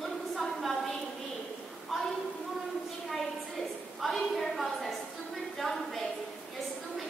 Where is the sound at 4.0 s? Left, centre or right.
Centre.